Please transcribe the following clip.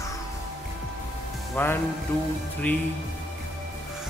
1, 2, 3.